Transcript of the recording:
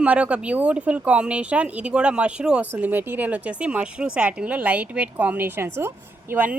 మరొక beautiful combination, ఇది కూడా మష్రూ వస్తుంది. మెటీరియల్ వచ్చేసి మష్రూ సాటిన్లో light weight combinations. ఇవన్నీ.